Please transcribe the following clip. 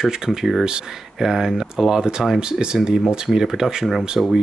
Church computers, and a lot of the times it's in the multimedia production room, so we